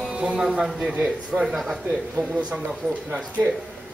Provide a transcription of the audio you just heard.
そんな感じで座りなかって、ご苦労さんがこう来まして。